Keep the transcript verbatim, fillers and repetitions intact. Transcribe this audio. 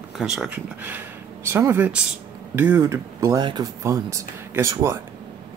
Construction. Some of it's due to lack of funds. Guess what?